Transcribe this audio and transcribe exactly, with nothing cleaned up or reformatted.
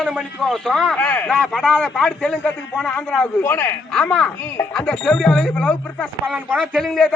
பண்ணிட்டுக்கோசம் நான் படாத பாடு தெலுங்கு கத்துக்கு போனேன் ஆந்திராவுக்கு. போனேன். ஆமா, அந்த செவிடியால லவ் ப்ரப்போஸ் பண்ணலான்னு போனா தெலுங்குலயே.